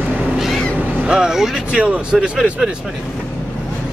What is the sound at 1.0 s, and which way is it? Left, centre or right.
Speech, centre.